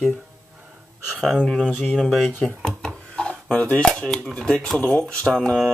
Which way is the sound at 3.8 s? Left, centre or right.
Centre.